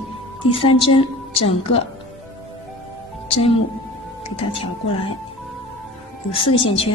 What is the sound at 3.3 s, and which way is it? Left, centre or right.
Speech, centre.